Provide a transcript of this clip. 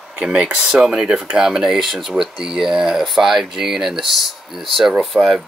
Can make so many different combinations with the 5 gene and the several 5